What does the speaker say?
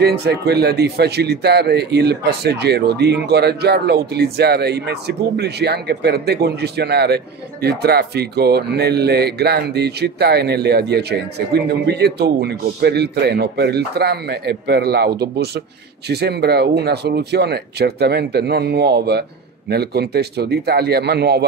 L'esigenza è quella di facilitare il passeggero, di incoraggiarlo a utilizzare i mezzi pubblici anche per decongestionare il traffico nelle grandi città e nelle adiacenze. Quindi un biglietto unico per il treno, per il tram e per l'autobus ci sembra una soluzione certamente non nuova nel contesto d'Italia, ma nuova.